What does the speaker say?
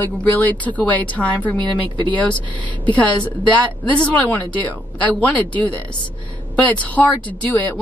Like really took away time for me to make videos, because this is what I want to do. I want to do this, but it's hard to do it.